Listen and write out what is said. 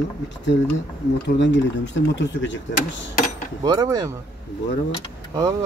İki tane de motordan geliyor demişler. Motor sökeceklermiş. Bu arabaya mı? Bu araba. Allah.